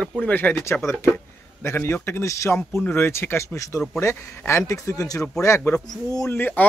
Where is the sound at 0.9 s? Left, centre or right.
Left.